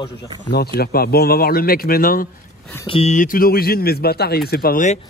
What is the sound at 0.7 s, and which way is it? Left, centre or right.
A man's voice, left.